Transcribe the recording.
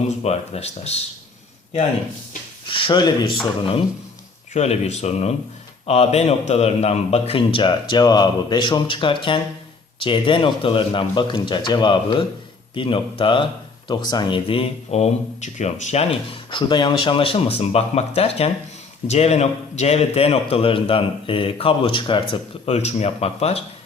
Bu arkadaşlar. Yani şöyle bir sorunun AB noktalarından bakınca cevabı 5 ohm çıkarken CD noktalarından bakınca cevabı 1.97 ohm çıkıyormuş. Yani şurada yanlış anlaşılmasın. Bakmak derken C ve D noktalarından kablo çıkartıp ölçüm yapmak var.